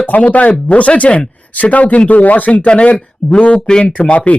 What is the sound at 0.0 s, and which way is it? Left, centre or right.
Speech, left.